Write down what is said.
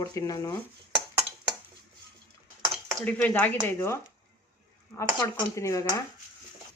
ಕೊಡ್ತೀನಿ ನಾನು. ನೋಡಿ ಫ್ರೆಂಡ್ಸ್, ಆಗಿದೆ ಇದು. ಆಫ್ ಮಾಡ್ಕೊತೀನಿ ಇವಾಗ.